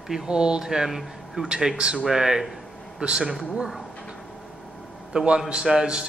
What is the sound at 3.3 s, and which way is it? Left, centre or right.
Speech, centre.